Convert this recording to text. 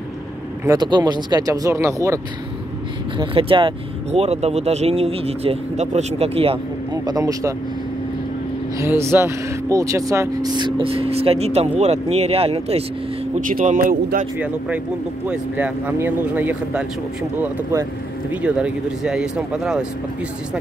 Вот такой, можно сказать, обзор на город. Хотя города вы даже и не увидите. Да, впрочем, как и я. Потому что за полчаса сходить там в город нереально. То есть, учитывая мою удачу, я ну проебу поезд, бля, а мне нужно ехать дальше. В общем, было такое видео, дорогие друзья. Если вам понравилось, подписывайтесь на